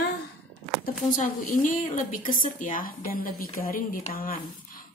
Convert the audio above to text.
Tepung sagu ini lebih keset ya dan lebih garing di tangan.